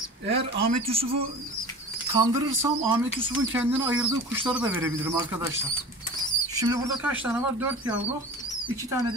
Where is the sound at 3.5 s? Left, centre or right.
Centre.